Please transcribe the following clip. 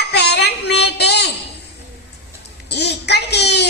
Parent meeting. ఇక్కడికి.